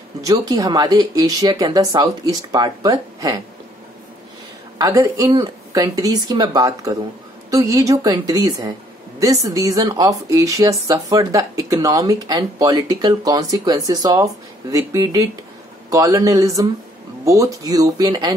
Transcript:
जो कि हमारे एशिया के अंदर south east part पर हैं। अगर इन कंट्रीज की मैं बात करूं तो ये जो कंट्रीज हैं, this region of Asia suffered the economic and political consequences of repeated colonialism, both European and